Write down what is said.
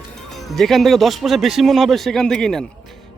যেখান থেকে 10 পয়সা বেশি মনে হবে সেখান থেকেই নেন।